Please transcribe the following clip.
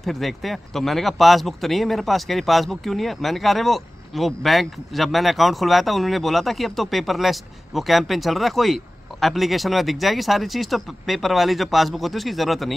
फिर देखते हैं। तो मैंने कहा पासबुक तो नहीं है मेरे पास। कह रही पासबुक क्यों नहीं है? मैंने कहा अरे वो बैंक जब मैंने अकाउंट खुलवाया था उन्होंने बोला था कि अब तो पेपरलेस वो कैंपेन चल रहा है, कोई एप्लीकेशन में दिख जाएगी सारी चीज़, तो पेपर वाली जो पासबुक होती है उसकी ज़रूरत नहीं।